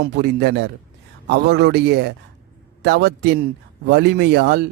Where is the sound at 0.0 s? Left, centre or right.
Right.